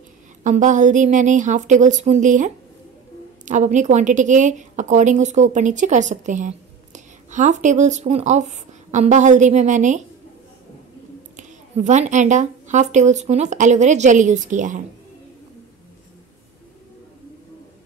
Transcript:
अम्बा हल्दी मैंने half table spoon ली है। आप अपनी क्वांटिटी के अकॉर्डिंग उसको ऊपर नीचे कर सकते हैं। Half table spoon of Amba हल्दी में मैंने 1.5 table spoon of aloe vera gel use किया है।